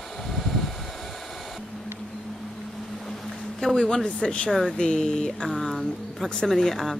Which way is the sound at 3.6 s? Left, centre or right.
Left.